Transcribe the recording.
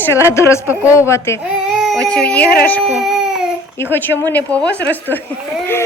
Вирішила дорозпаковувати оцю іграшку. І хоч йому не по возрасту.